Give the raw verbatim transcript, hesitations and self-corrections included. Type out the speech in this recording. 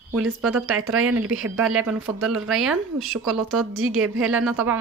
والاسباده بتاعت ريان اللي بيحبها، اللعبة المفضلة لريان. والشوكولاتات دي جايبها لنا طبعا.